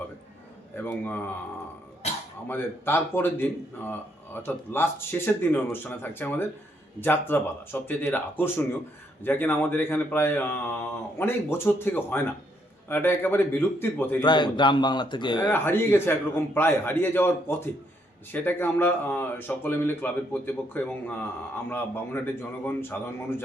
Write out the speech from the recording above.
হবে। এবং আমাদের তারপরের দিন অর্থাৎ লাস্ট শেষের দিনের অনুষ্ঠানে থাকছে আমাদের যাত্রাপালা। সবচেয়ে এটা আকর্ষণীয়, যা কিনা আমাদের এখানে প্রায় অনেক বছর থেকে হয় না, এটা একেবারে বিলুপ্তির পথে, প্রায় গ্রাম বাংলা থেকে হারিয়ে গেছে একরকম, প্রায় হারিয়ে যাওয়ার পথে। সেটাকে আমরা সকলে মিলে ক্লাবের কর্তৃপক্ষ এবং আমরা বামুনহাটের জনগণ, সাধারণ মানুষ।